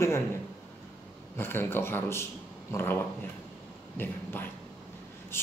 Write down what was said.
Dengannya, maka engkau harus merawatnya dengan baik.